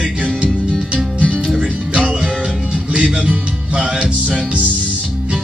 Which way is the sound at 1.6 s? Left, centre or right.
Right.